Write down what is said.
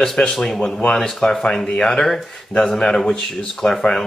Especially when one is clarifying the other. It doesn't matter which is clarifying.